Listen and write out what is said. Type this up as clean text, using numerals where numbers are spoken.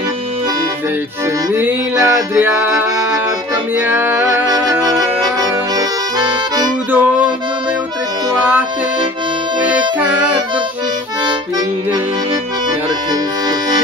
și 10.000 la dreapta mea. Cu Domnul meu trec toate necazuri și suspine, iar când